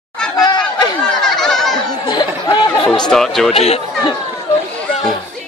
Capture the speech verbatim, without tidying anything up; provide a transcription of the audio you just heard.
Full start, Georgie.